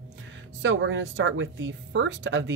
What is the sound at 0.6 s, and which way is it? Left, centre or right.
Speech, right.